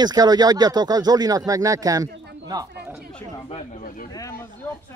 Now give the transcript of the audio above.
Pénzt kell, hogy adjatok a Zolinak meg nekem. Na, simán benne vagyok.